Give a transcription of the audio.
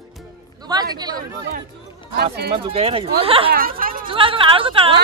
দুবাৰ জিকিলো। 5 মিনিটমান জোকাৰিয়ে থাকিব। জোকাৰ, জোকাৰ, আৰু জোকাৰ।